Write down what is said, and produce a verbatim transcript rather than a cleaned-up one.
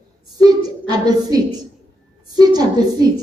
Sit at the seat. Sit at the seat.